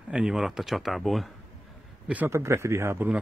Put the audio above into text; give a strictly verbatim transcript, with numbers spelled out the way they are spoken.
Ennyi maradt a csatából. Viszont a grefidi háborúnak.